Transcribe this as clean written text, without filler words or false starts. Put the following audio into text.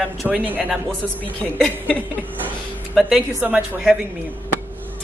I'm joining and I'm also speaking. But thank you so much for having me.